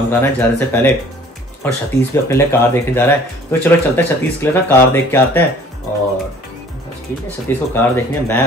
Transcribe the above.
कराना है जाने से पहले। और सतीश भी अपने लिए कार देखने जा रहा है, तो चलो चलते हैं सतीश के लिए ना कार देख के आते हैं। और बस ठीक है, सतीश को कार देखनी है, मैं।